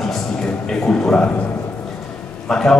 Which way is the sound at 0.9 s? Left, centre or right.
Centre.